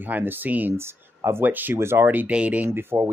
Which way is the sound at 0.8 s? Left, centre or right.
Right.